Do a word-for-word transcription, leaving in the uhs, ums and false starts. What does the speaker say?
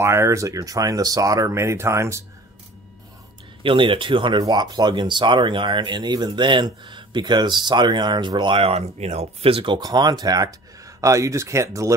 Wires that you're trying to solder, many times you'll need a two hundred watt plug-in soldering iron, and even then, because soldering irons rely on, you know, physical contact, uh, you just can't deliver.